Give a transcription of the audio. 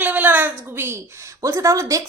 লেভেলের আজগুবি। বলছে তাহলে।